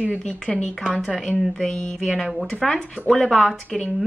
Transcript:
To the Clinique counter in the V&A Waterfront. It's all about getting